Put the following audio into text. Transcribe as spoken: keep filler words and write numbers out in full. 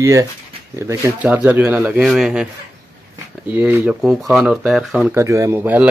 ये ये देखें चार्जर जो है ना लगे हुए हैं। ये यकूब खान और ताहिर खान का जो है मोबाइल।